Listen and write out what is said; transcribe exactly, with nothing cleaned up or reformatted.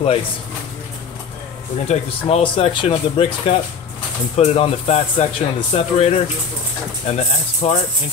Place. We're gonna take the small section of the Brix cup and put it on the fat section of the separator, and the S part.